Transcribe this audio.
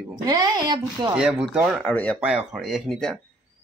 এয়া বুটৰ। এয়া বুটৰ আৰু এয়া পায়সৰ এইখিনিতে।